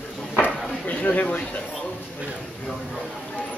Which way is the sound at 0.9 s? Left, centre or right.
Left.